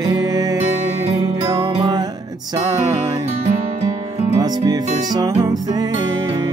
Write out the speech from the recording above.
All my time must be for something.